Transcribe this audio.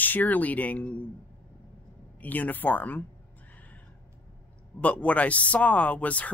Cheerleading uniform. But what I saw was her.